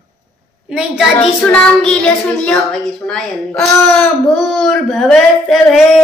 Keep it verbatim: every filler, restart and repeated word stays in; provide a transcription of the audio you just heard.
नहीं दादी सुनाऊंगी, ले सुन लियो। सुनाई। ओम भूर्भुवः स्वः।